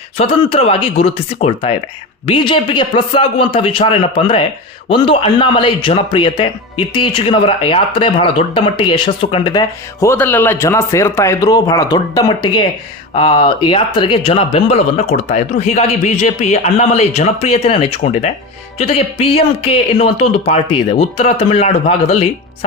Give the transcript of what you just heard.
ಸ್ವತಂತ್ರವಾಗಿ ಗುರುತಿಸಿಕೊಳ್ತಾ ಇದೆ. ಬಿಜೆಪಿಗೆ ಪ್ಲಸ್ ಆಗುವಂಥ ವಿಚಾರ ಏನಪ್ಪ ಅಂದ್ರೆ, ಒಂದು ಅಣ್ಣಾಮಲೈ ಜನಪ್ರಿಯತೆ. ಇತ್ತೀಚೆಗಿನವರ ಯಾತ್ರೆ ಬಹಳ ದೊಡ್ಡ ಮಟ್ಟಿಗೆ ಯಶಸ್ಸು ಕಂಡಿದೆ. ಹೋದಲ್ಲೆಲ್ಲ ಜನ ಸೇರ್ತಾ ಇದ್ರು, ಬಹಳ ದೊಡ್ಡ ಮಟ್ಟಿಗೆ ಯಾತ್ರೆಗೆ ಜನ ಬೆಂಬಲವನ್ನು ಕೊಡ್ತಾ ಇದ್ರು. ಹೀಗಾಗಿ ಬಿಜೆಪಿ ಅಣ್ಣಾಮಲೈ ಜನಪ್ರಿಯತೆನ ನೆಚ್ಚಿಕೊಂಡಿದೆ. ಜೊತೆಗೆ PMK ಎನ್ನುವಂಥ ಒಂದು ಪಾರ್ಟಿ ಇದೆ ಉತ್ತರ ತಮಿಳುನಾಡು ಭಾಗದಲ್ಲಿ.